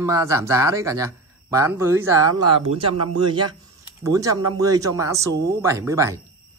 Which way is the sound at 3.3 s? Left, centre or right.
Right.